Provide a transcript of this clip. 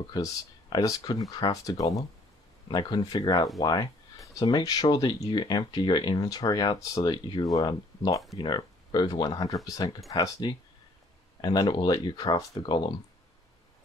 Because I just couldn't craft a golem, and I couldn't figure out why. So make sure that you empty your inventory out so that you are not, over 100% capacity, and then it will let you craft the golem.